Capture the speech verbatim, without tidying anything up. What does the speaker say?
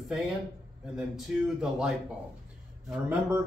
Fan, and then to the light bulb. Now remember,